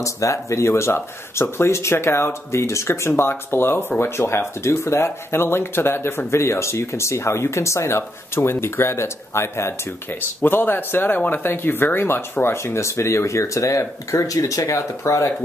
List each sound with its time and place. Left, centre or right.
0.0 s speech: left